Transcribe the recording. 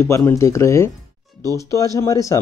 Department देख रहे हैं। दोस्तों, आज हमारे सामने।